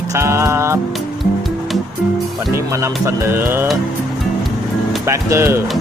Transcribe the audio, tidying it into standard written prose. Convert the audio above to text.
ครับ วันนี้มานำเสนอ แบเกอร์